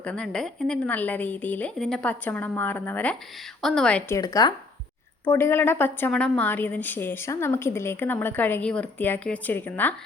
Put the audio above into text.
കൊടുക്കുന്നുണ്ട്. എന്നിട്ട് നല്ല രീതിയിൽ ഇതിന്റെ പച്ചമണം മാറുന്നവരെ ഒന്ന് വഴറ്റിയെടുക്കാം. പൊടികളുടെ പച്ചമണം മാറിയതിന് ശേഷം നമുക്കിതിലേക്ക് നമ്മൾ കഴുകി വൃത്തിയാക്കി വെച്ചിരിക്കുന്ന